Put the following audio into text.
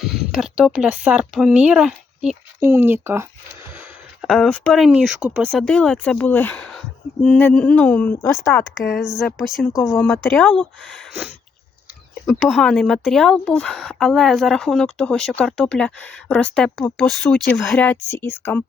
Картопля Сарпоміра і Уніка. В переміжку посадила, це були остатки з посінкового матеріалу. Поганий матеріал був, але за рахунок того, що картопля росте по суті в грядці із